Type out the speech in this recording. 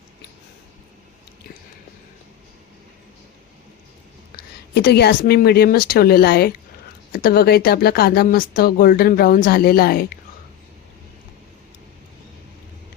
इथे गॅस मी मीडियमच ठेवलेला आहे. आता बघा, इथे आपला कांदा मस्त गोल्डन ब्राऊन झालेला आहे.